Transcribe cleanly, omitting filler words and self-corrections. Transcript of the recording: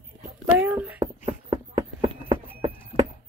Man.